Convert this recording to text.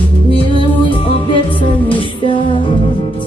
Miły mój, obiecaj mi świat.